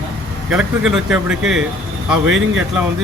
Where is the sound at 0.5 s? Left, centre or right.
Centre.